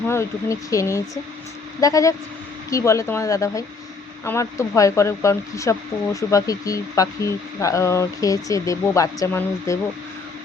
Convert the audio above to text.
ওইটুকুনি খেয়ে নিয়েছে। দেখা যাক কী বলে তোমার দাদাভাই। আমার তো ভয় করে, কারণ কী সব পশু পাখি কী পাখি খেয়েছে, দেবো বাচ্চা মানুষ দেবো।